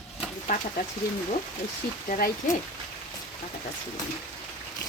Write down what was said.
পাতাটা ছিঁড়ে নিব, এই শীতটা রাইখে পাতাটা ছিঁড়ে নিব।